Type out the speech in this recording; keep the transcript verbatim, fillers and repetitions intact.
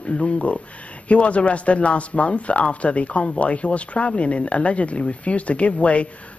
Lungu. He was arrested last month after the convoy he was traveling in allegedly refused to give way.